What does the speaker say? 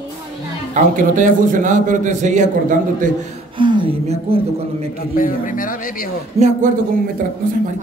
Aunque no te haya funcionado, pero te seguís acordándote. Ay, me acuerdo cuando me quería. Primera vez, viejo. Me acuerdo cómo me trató. No sé, marica.